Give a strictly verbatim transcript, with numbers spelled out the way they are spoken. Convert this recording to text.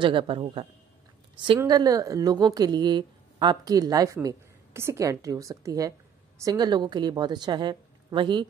जगह पर होगा। सिंगल लोगों के लिए आपकी लाइफ में किसी की एंट्री हो सकती है। सिंगल लोगों के लिए बहुत अच्छा है। वहीं।